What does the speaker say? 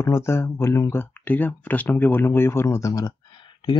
होता है वॉल्यूम का, ठीक है, फ्रस्टम के वॉल्यूम का ये फॉर्मूला होता है हमारा, ठीक है।